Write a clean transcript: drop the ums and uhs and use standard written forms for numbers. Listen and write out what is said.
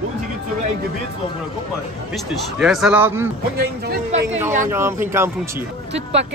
Und hier gibt es sogar einen Gebetsraum, oder guck mal. Wichtig. Wie heißt der Laden?